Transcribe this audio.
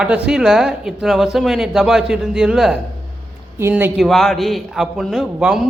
கடைசியில் இத்தனை வருஷமாக என்னை தபாய்ச்சிட்டு இருந்தீல்ல, இன்னைக்கு வாடி அப்படின்னு.